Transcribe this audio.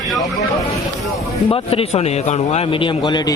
3291. આ medium quality.